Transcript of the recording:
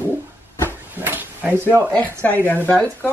Nou, hij is wel echt zijde aan de buitenkant.